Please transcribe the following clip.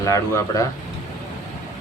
લાડુ આપણા.